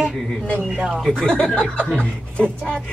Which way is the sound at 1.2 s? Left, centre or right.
Left.